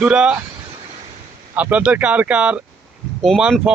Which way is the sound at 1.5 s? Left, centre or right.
Centre.